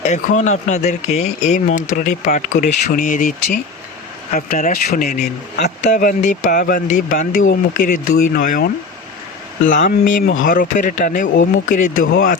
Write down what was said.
এখন আপনাদেরকে এই মন্ত্রটি পাঠ করে শুনিয়ে দিচ্ছি, আপনারা শুনে নিন। আত্মা বান্দি পা বান্দি বান্দি অমুকের দুই নয়ন, লাম মিম হরফের টানে অমুকের দেহ।